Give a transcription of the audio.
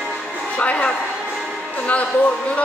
So I have another bowl of noodles.